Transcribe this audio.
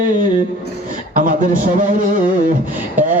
আমাদের সবাই।